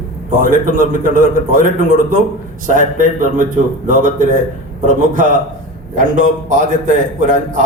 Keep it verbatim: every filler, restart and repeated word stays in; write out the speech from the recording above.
Toilet നിർമ്മിക്കേണ്ടവർക്ക് ടോയ്ലറ്റും കൊടുത്തു, satellite നിർമ്മിച്ചു. ലോകത്തിലെ പ്രമുഖ രണ്ടോ ആദ്യത്തെ ഒരു.